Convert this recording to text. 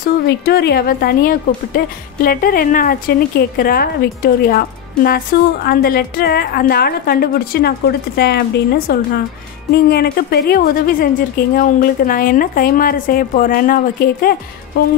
விக்டோரியாவை தனியாக கூப்பிட்டு லெட்டர் என்ன ஆச்சுன்னு கேட்குறா விக்டோரியா. நசு அந்த லெட்டரை அந்த ஆளை கண்டுபிடிச்சி நான் கொடுத்துட்டேன் அப்படின்னு சொல்கிறான். நீங்கள் எனக்கு பெரிய உதவி செஞ்சுருக்கீங்க, உங்களுக்கு நான் என்ன கைமாறு செய்ய போகிறேன்னு அவ கேட்க,